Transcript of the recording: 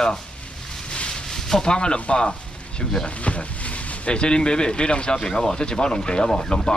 啦，福芳啊200，收起来。欸，这恁买买，买两虾饼好无？这一包两块好无？200。